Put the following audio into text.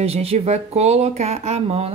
A gente vai colocar a mão.